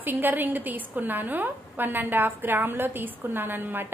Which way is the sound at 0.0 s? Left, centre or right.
Right.